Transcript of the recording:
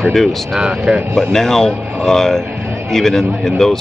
Produced. Okay. But now, even in those